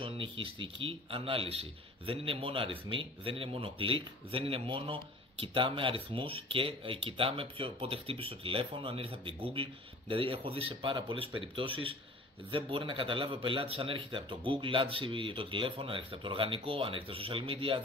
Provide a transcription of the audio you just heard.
Μεσονυχιστική ανάλυση. Δεν είναι μόνο αριθμοί, δεν είναι μόνο κλικ, δεν είναι μόνο κοιτάμε αριθμούς και κοιτάμε πότε χτύπησε το τηλέφωνο, αν ήρθε από την Google. Δηλαδή, έχω δει σε πάρα πολλές περιπτώσεις δεν μπορεί να καταλάβει ο πελάτης αν έρχεται από το Google Ads το τηλέφωνο, αν έρχεται από το οργανικό, αν έρχεται από το social media.